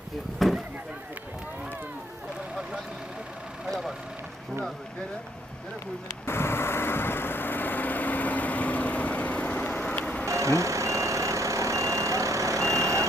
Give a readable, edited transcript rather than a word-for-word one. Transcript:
Kaya var. Dere koyun. Hı?